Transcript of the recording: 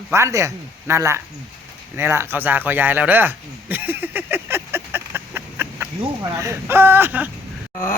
หวานเด้อ นั่นล่ะ นี่ล่ะ ข้าวสากข้าวยายแล้วเด้อ หิวขนาดเลย